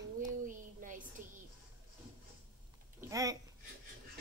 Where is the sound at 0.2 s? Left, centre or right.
Centre.